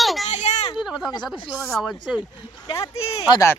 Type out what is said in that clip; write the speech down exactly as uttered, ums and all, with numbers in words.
Kinaya. Hindi naman talaga sa Rusyo kagawad siya eh. Dati. Ah, dati.